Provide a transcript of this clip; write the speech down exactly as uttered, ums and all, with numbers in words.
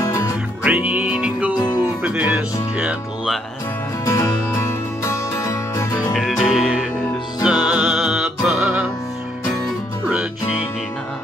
Reigning over this gentle land, Elizabeth Regina.